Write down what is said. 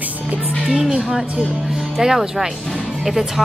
It's steaming hot too. That guy was right. If it's hot.